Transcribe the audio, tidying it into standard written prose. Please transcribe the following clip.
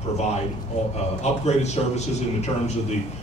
Provide upgraded services in the terms of the